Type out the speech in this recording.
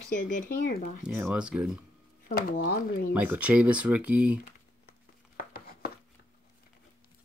Actually, a good hanger box. Yeah, it was good. From Walgreens. Michael Chavis rookie.